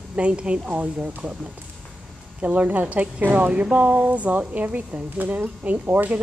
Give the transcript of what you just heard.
Maintain all your equipment. You got to learn how to take care of all your balls, everything, and organize.